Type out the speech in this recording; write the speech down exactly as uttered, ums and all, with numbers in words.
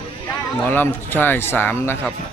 หมอลำชายสามนะครับ